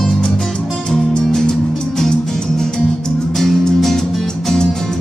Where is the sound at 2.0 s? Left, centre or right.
Centre.